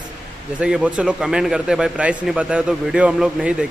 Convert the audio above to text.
जैसे कि बहुत से लोग कमेंट करते हैं भाई प्राइस नहीं बताया तो वीडियो हम लोग नहीं देखें।